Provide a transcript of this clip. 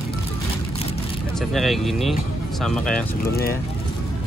Headsetnya kayak gini, sama kayak yang sebelumnya ya.